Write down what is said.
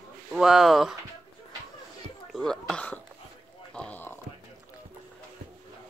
Whoa. Oh.